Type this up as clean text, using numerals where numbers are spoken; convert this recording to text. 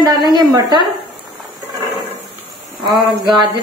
डालेंगे मटर और गाजर।